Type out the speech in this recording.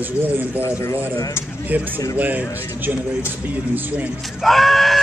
Really involve a lot of hips and legs to generate speed and strength.